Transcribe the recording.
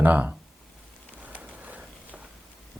나.